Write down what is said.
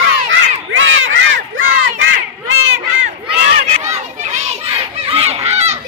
Red House, closer! Red House, red House!